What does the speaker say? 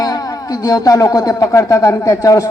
की देवता लोक ते पकडतात आणि त्याच्यावर.